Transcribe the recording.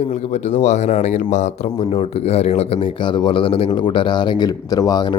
നിങ്ങൾക്ക് പറ്റുന്ന വാഹനമാണെങ്കിൽ മാത്രം മുന്നോട്ട് കാര്യങ്ങളൊക്കെ നീക്കുക. അതുപോലെ തന്നെ നിങ്ങളുടെ കൂട്ടുകാർ ആരെങ്കിലും ഇത്തരം വാഹനങ്ങൾ